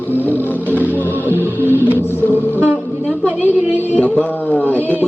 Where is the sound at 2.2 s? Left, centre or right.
Left.